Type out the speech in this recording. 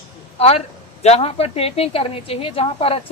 और जहाँ पर टेपिंग करनी चाहिए, जहाँ पर अच्छे।